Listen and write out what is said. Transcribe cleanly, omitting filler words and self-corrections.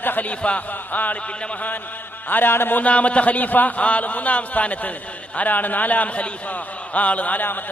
ഖലീഫ? ആള് പിന്നെ മഹാൻ. ആരാണ് മൂന്നാമത്തെ ഖലീഫ? ആള് മൂന്നാം സ്ഥാനത്ത്. ആരാണ് നാലാം ഖലീഫ? ആള് നാലാമത്തെ.